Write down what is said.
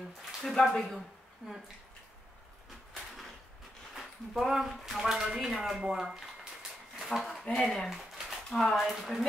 Sui barbecue. Un po' una patatina che è buona. È fatta bene. Ah, per me.